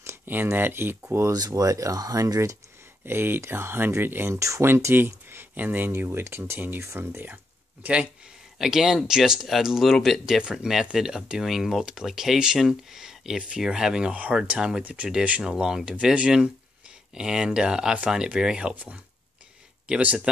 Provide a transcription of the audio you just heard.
and that equals what, 100, 8, 120, and then you would continue from there. Okay, again, just a little bit different method of doing multiplication if you're having a hard time with the traditional long division, and I find it very helpful. Give us a thumbs